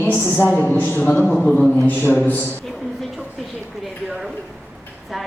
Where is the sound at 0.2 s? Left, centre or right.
Left.